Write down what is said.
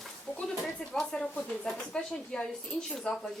По коду 3241 забезпечення діяльності інших закладів.